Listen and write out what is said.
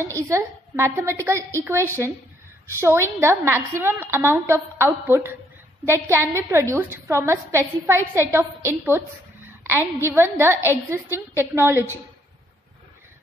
Is a mathematical equation showing the maximum amount of output that can be produced from a specified set of inputs and given the existing technology.